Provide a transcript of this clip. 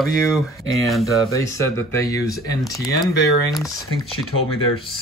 and they said that they use NTN bearings. I think she told me they're